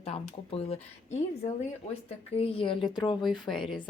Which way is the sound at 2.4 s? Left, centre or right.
Left.